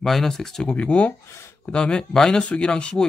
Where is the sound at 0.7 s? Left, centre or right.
Centre.